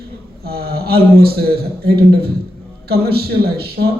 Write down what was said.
Almost 800 commercial I shot.